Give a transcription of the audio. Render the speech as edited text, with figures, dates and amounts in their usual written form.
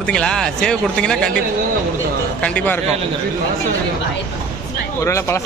கொடுத்தீங்களா? சேவ் கொடுத்தீங்கன்னா கண்டிப்பாக இருக்கும். ஒருவேளை பழசு.